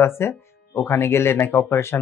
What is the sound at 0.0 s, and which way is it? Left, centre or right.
Speech, left.